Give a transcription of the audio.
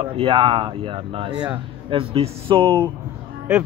Yeah, nice. Yeah. FB, so.